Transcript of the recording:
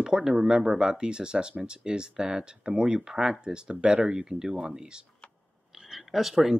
Important to remember about these assessments is that the more you practice, the better you can do on these. As for